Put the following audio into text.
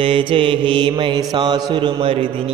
जय जय हे महिषासुरमर्दिनि।